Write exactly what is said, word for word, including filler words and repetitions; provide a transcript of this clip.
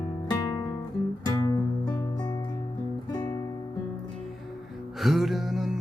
흐르는.